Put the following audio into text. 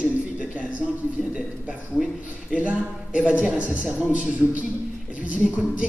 Jeune fille de 15 ans qui vient d'être bafouée. Et là, elle va dire à sa servante Suzuki, elle lui dit, mais écoute,